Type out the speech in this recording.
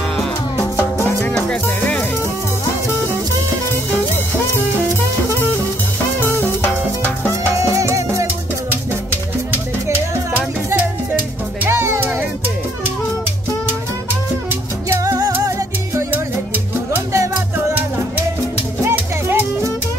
Al menos que se deje. Le pregunto dónde queda San Vicente, donde llega toda la gente. Yo les digo, ¿dónde va toda la gente? Gente, gente.